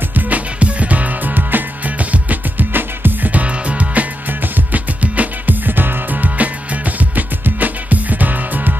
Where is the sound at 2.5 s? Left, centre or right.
Right.